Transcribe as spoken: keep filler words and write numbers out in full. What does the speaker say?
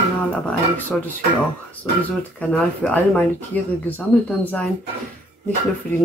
Kanal, aber eigentlich sollte es hier auch sowieso der Kanal für all meine Tiere gesammelt dann sein. Nicht nur für die